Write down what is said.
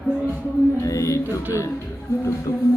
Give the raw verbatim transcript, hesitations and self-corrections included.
এই টুকটুক টুকটুক।